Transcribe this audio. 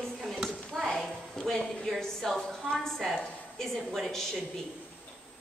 Come into play when your self-concept isn't what it should be.